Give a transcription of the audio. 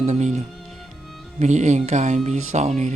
သမီးလိုမီးအိမ်ကိုင်ပြီးစောင့်နေ။